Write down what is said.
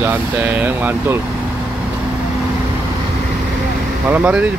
Ganteng, mantul. Malam hari ini.